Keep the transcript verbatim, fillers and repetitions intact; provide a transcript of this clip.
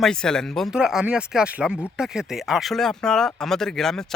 My channel. বন্ধুরা, আমি আজকে আসলাম ভুট্টা খেতে। আসলে আপনারা আমাদের গ্রামে।